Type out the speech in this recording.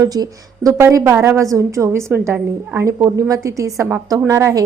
रोजी दुपारी 12 वाजून 24 मिनिटांनी आणि पौर्णिमा तिथी समाप्त होणार आहे.